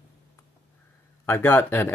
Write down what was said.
I've got an